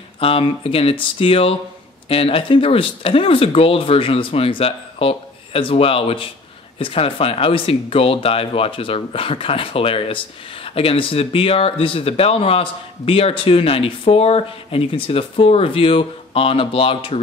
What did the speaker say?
Again, it's steel, and I think there was a gold version of this one as well, which is kind of funny. I always think gold dive watches are kind of hilarious. Again, this is the Bell & Ross BR2 94, and you can see the full review on a blog to